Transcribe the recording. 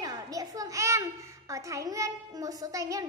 Ở địa phương em, ở Thái Nguyên, một số tài nguyên.